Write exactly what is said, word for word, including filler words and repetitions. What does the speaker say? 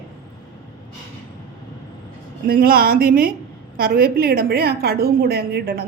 നിങ്ങൾ ആദ്യമേ കറിവേപ്പില ഇടുമ്പോഴേ ആ കടുവും കൂടെ അങ്ങ് ഇടണം.